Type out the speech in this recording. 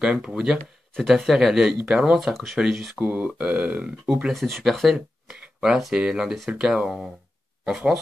Quand même, pour vous dire, cette affaire elle est hyper loin, c'est-à-dire que je suis allé jusqu'au haut placé de Supercell. Voilà, c'est l'un des seuls cas en France.